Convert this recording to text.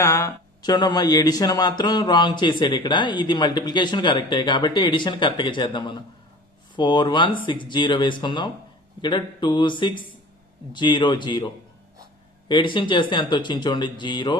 చూడమ్మా, ఎడిషన్ మాత్రం రాంగ్ చేసాడు ఇక్కడ. ఇది మల్టిప్లికేషన్ కరెక్టే కాబట్టి ఎడిషన్ కరెక్ట్గా చేద్దాం మనం. 4160 వేసుకుందాం. ఇక్కడ 2600 ఎడిషన్ చేస్తే ఎంత వచ్చింది చూడండి, 0.